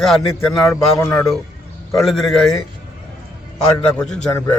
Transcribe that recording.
అన్నీ తిన్నాడు, బాగున్నాడు, కళ్ళు తిరిగాయి, హార్ట్ అటాక్ వచ్చి చనిపోయాడు.